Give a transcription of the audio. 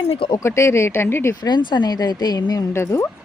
మీకు ఒకటే రేట్ అండి, డిఫరెన్స్ అనేది అయితే ఏమీ ఉండదు.